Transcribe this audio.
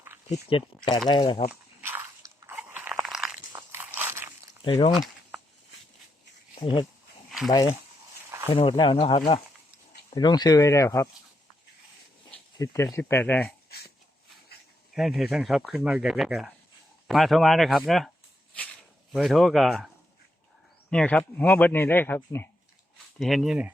17 8 ไร่แล้วครับ ไปลง ไปเฮ็ด ใบ โฉนดแล้วเนาะครับเนาะ ไปลงซื้อไว้แล้วครับ17 18 ไร่ แฟนเพจแฟนคลับขึ้นมาจากแรกอะ มาโทรมาเลยครับเนาะ เบอร์โทรก็ เนี่ยครับหัวเบิดนี่เลยครับนี่ ที่เห็นอยู่นี่